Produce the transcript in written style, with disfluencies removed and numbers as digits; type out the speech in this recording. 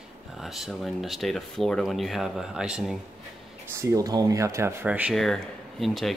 So in the state of Florida, when you have a Icynene sealed home, you have to have fresh air intake.